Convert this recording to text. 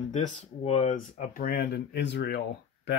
This was a brand in Israel.